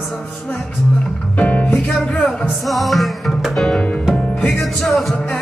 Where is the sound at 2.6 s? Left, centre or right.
Centre.